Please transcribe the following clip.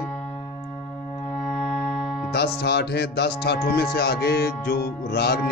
10 ठाठ हैं, 10 ठाठों में से आगे जो राग।